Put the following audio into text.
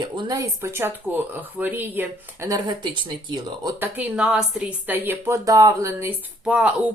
У неї спочатку хворіє енергетичне тіло. От такий настрій стає, подавленість,